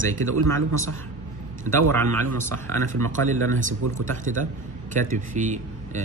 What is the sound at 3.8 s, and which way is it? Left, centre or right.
Speech, right.